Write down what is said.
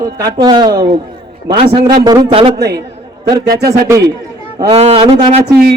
महासंग्राम भरून चालत नाही, तर त्याच्यासाठी अनुदानाची.